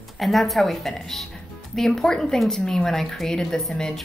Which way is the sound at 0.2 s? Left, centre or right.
Centre.